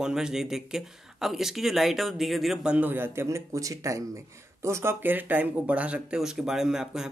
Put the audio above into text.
में देख देख के। अब इसकी जो लाइट है वो धीरे धीरे बंद हो जाती है अपने कुछ ही टाइम में, तो उसको आप कैसे टाइम को बढ़ा सकते हैं उसके बारे में आपको यहाँ।